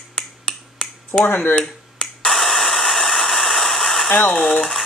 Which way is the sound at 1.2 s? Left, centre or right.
Left.